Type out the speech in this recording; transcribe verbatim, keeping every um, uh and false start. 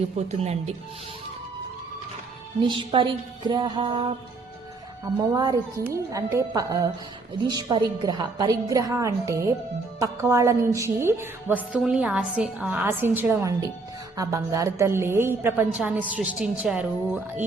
పోతుందండి. నిష్పరిగ్రహ అమ్మవారికి అంటే ప నిష్పరిగ్రహ, పరిగ్రహ అంటే పక్క వాళ్ళ నుంచి వస్తువుల్ని ఆశ ఆశించడం అండి. ఆ బంగారు తల్లే ఈ ప్రపంచాన్ని సృష్టించారు.